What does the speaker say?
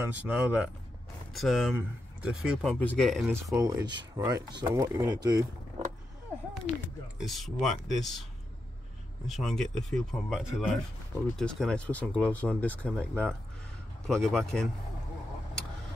Now that the fuel pump is getting this voltage, right? So what you're going to do is whack this and try and get the fuel pump back to life. Probably disconnect, put some gloves on, disconnect that, plug it back in.